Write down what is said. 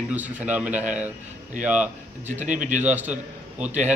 Induced phenomena है या जितने भी डिज़ास्टर होते हैं।